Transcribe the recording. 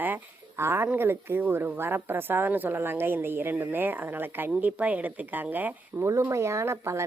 ஆண்களுக்கு ஒரு வரப்பிரசாதம்னு சொல்லலாங்க இந்த இரண்டுமே. அதனால் கண்டிப்பாக எடுத்துக்காங்க. முழுமையான பலன்.